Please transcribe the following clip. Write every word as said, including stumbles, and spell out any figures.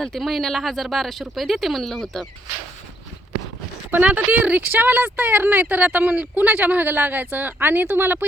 ते महिन्याला हजार बाराशे रुपये देते म्हणलं होतं. पण आता ती रिक्षावालाच तयार नाही, तर आता म्हण कुणाच्या मागं लागायचं? आणि तुम्हाला.